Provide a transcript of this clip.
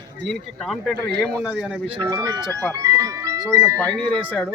దీనికి కాంపిటేటర్ ఏమున్నది అనే విషయం కూడా మీకు చెప్పాలి. సో ఈయన పయనీర్ వేసాడు.